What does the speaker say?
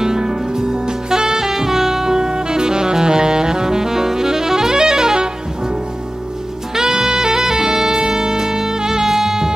(no speech)